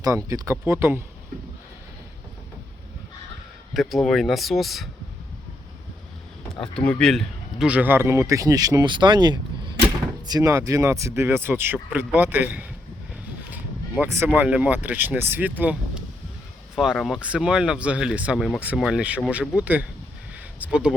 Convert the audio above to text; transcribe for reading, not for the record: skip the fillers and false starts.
Стан під капотом. Тепловий насос. Автомобіль в дуже гарному технічному стані. Ціна 12 900, щоб придбати. Максимальне матричне світло. Фара максимальна, взагалі самий максимальний, що може бути. Сподобався.